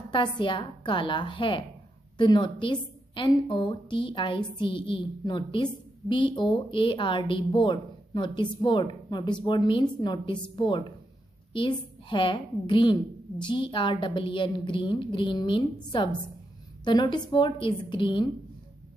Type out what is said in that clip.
तख्ता स्याह काला है। The notice, NOTICE, notice, BOARD, board, notice board. Notice board means notice board. Is है green, GREEN, green, green mean सब्ज। The notice board is green.